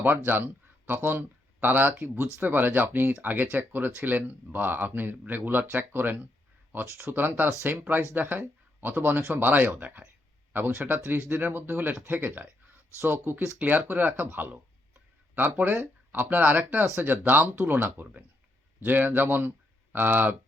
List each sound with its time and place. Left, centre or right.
0.3 s speech: right
10.7 s speech: right
13.0 s speech: right
13.6 s speech: right